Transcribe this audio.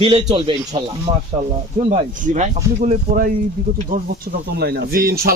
দিলেই চলবে ইনশাল্লাহ। মাশাআল্লাহ। জুন ভাই, জি ভাই, আপনি বলে প্রায় বিগত 10 বছর যাবত অনলাইনে আছেন। জি ইনশাল্লাহ।